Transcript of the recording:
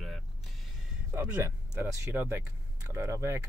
Dobrze, teraz środek, kolorowy ekran.